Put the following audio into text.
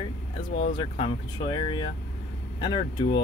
As well as our climate control area and our dual.